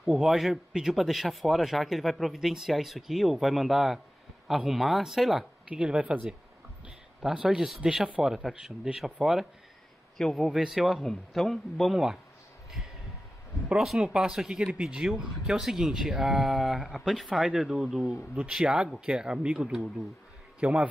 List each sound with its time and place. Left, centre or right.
0.0 s a man's voice: centre
0.3 s a man's voice: centre
5.7 s speech: centre
7.2 s a man's voice: centre
10.5 s a man's voice: centre
13.9 s speech: centre
18.3 s speech: centre
20.6 s speech: right